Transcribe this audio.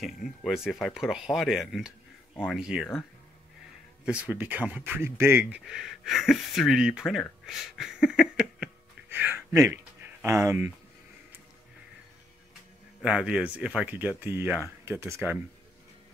Was if I put a hot end on here, this would become a pretty big 3D printer. Maybe. That is, if I could get this guy.